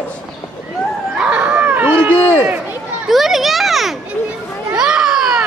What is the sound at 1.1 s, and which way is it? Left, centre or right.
Dog, centre.